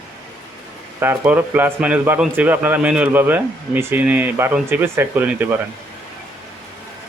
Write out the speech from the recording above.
তারপর plus minus button চেপে আপনারা ম্যানুয়ালভাবে মেশিনে বাটন চেপে চেক করে নিতে পারেন।